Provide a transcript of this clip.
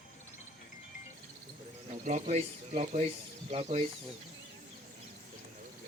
Clockwise, clockwise, clockwise.